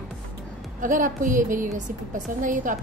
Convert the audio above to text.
अगर आपको ये मेरी रेसिपी पसंद आई है तो आप